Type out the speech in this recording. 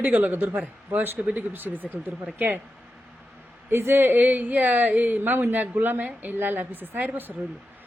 বেডিকে লগে দূর পারে, বয়স্ক বেডিকে পিছিয়ে পিছিয়ে খেলে দূর পারে কে? এই যে এই ইয়া এই মামুন্না গোলামে এই লাইলার পিছে 4 বছর রইল।